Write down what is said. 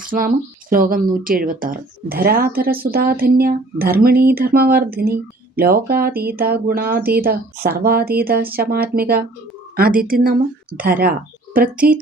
നാമം ശ്ലോകം 176. ധരാധര സുധാധന്യ ധർമ്മിണീ ധർമ്മവർദ്ധിനി ലോകാതീത ഗുണാതീത സർവാതീത ശമാത്മിക. ആദ്യത്തെ നാമം ധര. പൃഥ്വി.